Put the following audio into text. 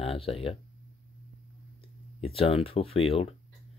Isaiah. It's unfulfilled.